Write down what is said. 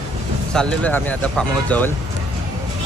चाललेलो आहे आम्ही आता फार्म हाऊस जवळ.